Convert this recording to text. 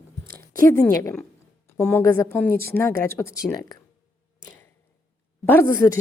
Kiedy nie wiem, bo mogę zapomnieć nagrać odcinek. Bardzo serdecznie.